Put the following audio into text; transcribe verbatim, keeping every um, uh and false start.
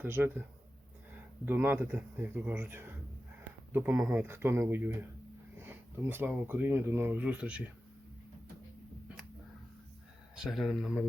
Жити, донатити, як то кажуть, допомагати, хто не воює. Тому слава Україні, до нових зустрічей. Ще глянемо на.